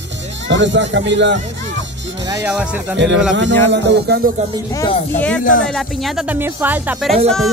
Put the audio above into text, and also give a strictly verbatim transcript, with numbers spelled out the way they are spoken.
¿Dónde está Camila? Y mira, ya va a ser también lo de la piñata. Lo anda buscando Camilita. Es cierto, Camila. Lo de la piñata también falta, pero eso...